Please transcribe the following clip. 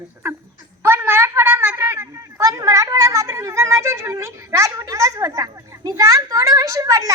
पण मराठवाडा मात्र निजामाच्या जुलमी राजवटीतच होता. निजाम तोंडवशी पडला.